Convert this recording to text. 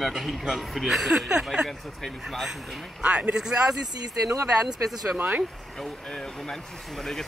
Med at gå helt kold, fordi at jeg var ikke vant til at træne så meget som dem, ikke? Nej, men det skal så også lige siges, det er nogle af verdens bedste svømmere, ikke? Jo, Romantic, som der ligger.